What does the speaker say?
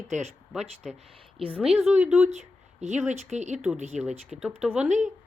Теж, бачите, і знизу йдуть гілочки, і тут гілочки. Тобто вони.